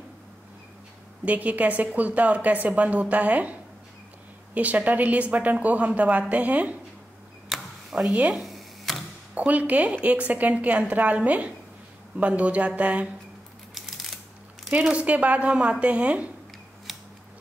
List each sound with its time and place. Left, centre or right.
1.2 s a woman's voice: right
4.6 s a woman's voice: right
7.4 s camera: centre
8.1 s a woman's voice: centre
8.4 s camera: centre
9.3 s a woman's voice: right
13.7 s coin: centre
14.9 s a woman's voice: right